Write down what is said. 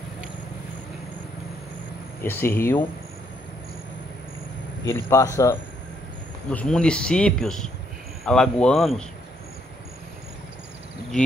Esse rio, ele passa nos municípios alagoanos de